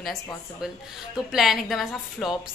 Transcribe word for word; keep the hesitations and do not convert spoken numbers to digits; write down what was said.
As possible. तो plan एकदम ऐसा फ्लॉप।